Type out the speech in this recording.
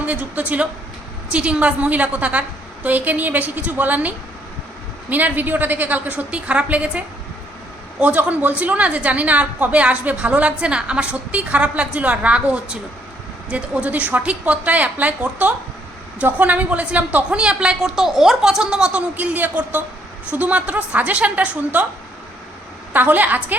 যুক্ত ছিল, চিটিংবাজ মহিলা কোথাকার। তো একে নিয়ে বেশি কিছু বলার নেই। মিনার ভিডিওটা দেখে কালকে সত্যিই খারাপ লেগেছে। ও যখন বলছিল না যে জানি না আর কবে আসবে, ভালো লাগছে না, আমার সত্যিই খারাপ লাগছিল আর রাগও হচ্ছিল যে ও যদি সঠিক পথটায় অ্যাপ্লাই করতো, যখন আমি বলেছিলাম তখনই অ্যাপ্লাই করতো, ওর পছন্দ মতন উকিল দিয়ে করতো, শুধুমাত্র সাজেশানটা শুনতো, তাহলে আজকে।